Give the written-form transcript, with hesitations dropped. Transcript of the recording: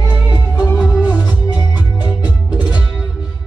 (no speech)